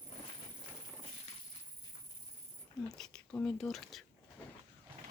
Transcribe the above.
Такі помідорки.